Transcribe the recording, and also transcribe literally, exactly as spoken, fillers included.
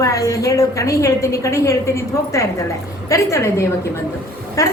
ಹೇಳು, ಕಣಿ ಹೇಳ್ತೀನಿ, ಕಣಿ ಹೇಳ್ತೀನಿ ಅಂತ ಹೋಗ್ತಾ ಇರ್ತಾಳೆ. ಕರಿತಾಳೆ ದೇವಕಿ ಬಂದು. ಕರೆದ.